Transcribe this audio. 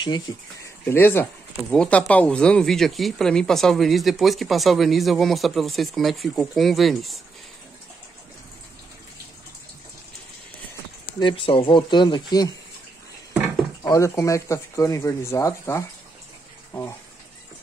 Aqui, beleza? Eu vou tá pausando o vídeo aqui pra mim passar o verniz. Depois que passar o verniz, eu vou mostrar pra vocês como é que ficou com o verniz. E aí, pessoal, voltando aqui, olha como é que tá ficando envernizado, tá? Ó.